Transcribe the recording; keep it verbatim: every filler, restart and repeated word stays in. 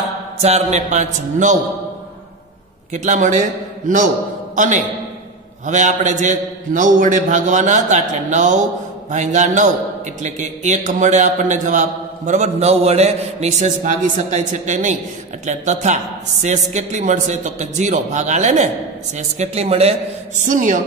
ચાર ને પાંચ નવ. કેટલા મળે? નવ. અને હવે આપણે જે નવ વડે ભાગવાના હતા, એટલે નવ ભાગ્યા નવ એટલે કે એક મળે આપણને જવાબ, બરોબર? નવ વડે નિશેષ ભાગી શકાય છે કે નહીં? એટલે તથા શેષ કેટલી મળશે? તો કે જીરો. ભાગ હાલે ને? શેષ કેટલી મળે? શૂન્ય.